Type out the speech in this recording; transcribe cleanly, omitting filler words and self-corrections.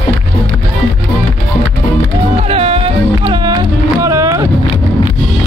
Allez, allez, allez.